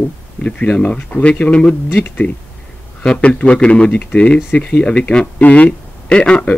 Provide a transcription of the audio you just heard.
Depuis la marge pour écrire le mot dictée. Rappelle-toi que le mot dictée s'écrit avec un E et un E.